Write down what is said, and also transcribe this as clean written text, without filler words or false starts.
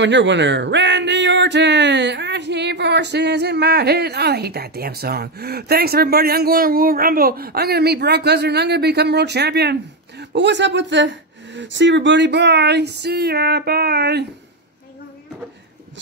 And your winner, Randy Orton. I hear voices in my head. Oh, I hate that damn song. Thanks, everybody. I'm going to Royal Rumble. I'm going to meet Brock Lesnar, and I'm going to become world champion. But what's up with the... See everybody. Bye. See ya. Bye.